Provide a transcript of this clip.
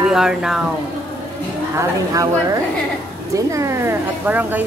We are now having our dinner at Barangay